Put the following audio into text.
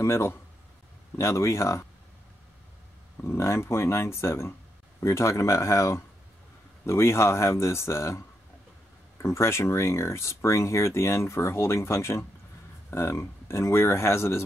The middle. Now the Wiha. 9.97. We were talking about how the Wiha have this compression ring or spring here at the end for a holding function. And Wera has it as